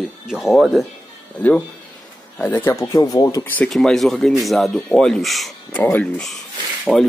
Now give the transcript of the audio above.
de roda, entendeu? Aí daqui a pouco eu volto com isso aqui mais organizado. Olhos, olhos, olhos.